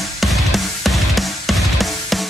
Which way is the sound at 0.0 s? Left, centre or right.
Centre.